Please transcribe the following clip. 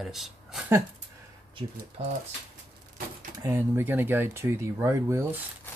Duplicate parts. And we're going to go to the road wheels.